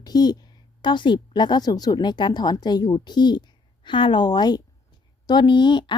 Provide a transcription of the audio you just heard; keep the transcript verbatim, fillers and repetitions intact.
ที่ เก้าสิบ แล้วก็สูงสุดในการถอนจะอยู่ที่ ห้าร้อย ตัวนี้